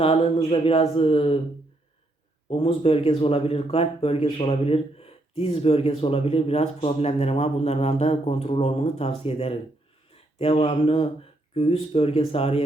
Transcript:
Sağlığınızda biraz omuz bölgesi olabilir, kalp bölgesi olabilir, diz bölgesi olabilir. Biraz problemlerim var. Bunlardan da kontrol olmanı tavsiye ederim. Devamlı göğüs bölgesi ağrıya.